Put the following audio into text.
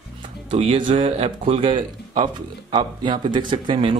तो ये जो है ऐप खुल गए। अब आप यहाँ पे देख सकते हैं मेनू।